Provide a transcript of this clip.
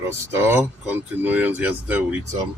Prosto, kontynuując jazdę ulicą.